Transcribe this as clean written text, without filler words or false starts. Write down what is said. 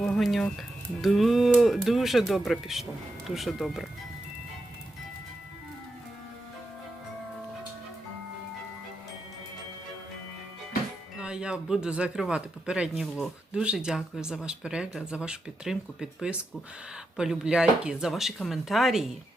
Вогоньок. Дуже добре пішло. Дуже добре. Ну, а я буду закривати попередній влог. Дуже дякую за ваш перегляд, за вашу підтримку, підписку, полюбляйки, за ваші коментарі.